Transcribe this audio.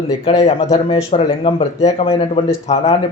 ఇక్కడే యమధర్మేశ్వర లింగం ప్రత్యేకమైనటువంటి స్థానాన్ని.